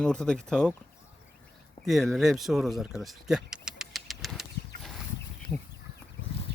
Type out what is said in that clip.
Ortadaki tavuk. Diğerleri hepsi horoz arkadaşlar. Gel.